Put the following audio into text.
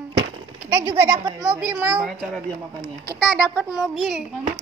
Kita juga dapat mobil mau. Gimana cara dia makannya? Kita dapat mobil.